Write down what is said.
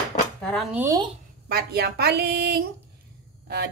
Sekarang ni part yang paling